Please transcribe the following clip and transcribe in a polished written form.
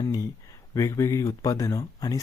वेगवेगळी उत्पादनं आणि.